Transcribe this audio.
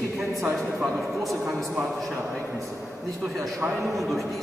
Gekennzeichnet war durch große charismatische Ereignisse, nicht durch Erscheinungen, durch die